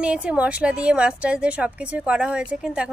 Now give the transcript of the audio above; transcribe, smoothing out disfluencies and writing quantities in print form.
নিয়েছি মশলা দিয়ে মাছ টাছ দিয়ে সব কিছুই করা হয়েছে, কিন্তু এখন।